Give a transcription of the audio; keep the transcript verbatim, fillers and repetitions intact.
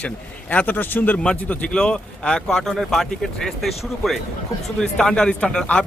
এতটা সুন্দর মার্জিত, যেগুলো কটনের বাটিকের ড্রেস থেকে শুরু করে খুব সুন্দর স্ট্যান্ডার্ড স্ট্যান্ডার্ড।